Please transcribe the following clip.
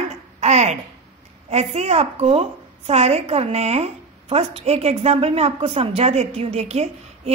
Add. ऐसे ही आपको सारे करने हैं। फर्स्ट एक एग्जाम्पल मैं आपको समझा देती हूँ। देखिए।